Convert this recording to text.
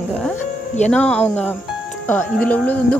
ஏன்னா அவங்க இதில் உள்ளது வந்து.